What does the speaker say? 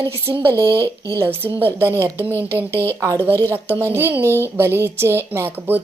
దానికి సింబలే ఈ love symbol. దాని అర్థం ఏంటంటే ఆడువారి రక్తం అని. దీన్ని బలి ఇచ్చే మేకపోతు.